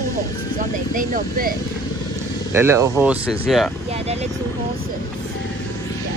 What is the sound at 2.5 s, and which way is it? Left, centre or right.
Speech, centre.